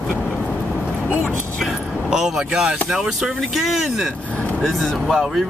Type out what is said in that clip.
Oh, shit. Oh my gosh, now we're swerving again! This is, wow, we